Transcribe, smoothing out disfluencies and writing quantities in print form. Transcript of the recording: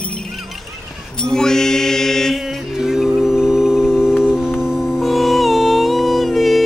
With you.